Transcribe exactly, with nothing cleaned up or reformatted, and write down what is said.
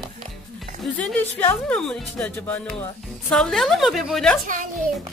Üzerinde hiçbir yazmıyor mu içinde acaba ne var? Sallayalım mı bir böyle? Çalayım.